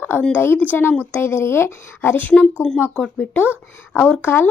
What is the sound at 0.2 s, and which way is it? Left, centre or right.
Speech, centre.